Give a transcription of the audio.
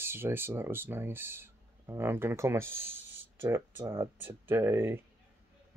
Yesterday, so that was nice. I'm gonna call my stepdad today.